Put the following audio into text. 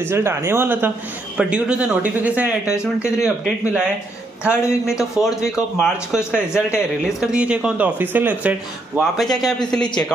Result आने वाला था, पर due to the notification advertisement के थ्रू अपडेट मिला है, थर्ड वीक नहीं तो fourth week of March को इसका रिजल्ट है रिलीज कर दिया जाएगा on the official website. वहाँ पे जाके आप इसीलिए चेकआउट।